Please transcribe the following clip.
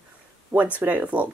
once we're out of lockdown.